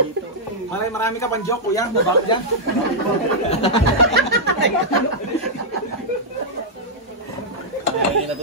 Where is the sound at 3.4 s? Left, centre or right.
Centre.